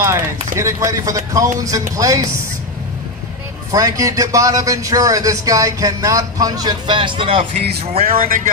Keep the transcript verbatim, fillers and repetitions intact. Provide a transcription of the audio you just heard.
Getting ready for the cones in place. Frankie DiBonaventura, this guy cannot punch it fast enough. He's raring to go.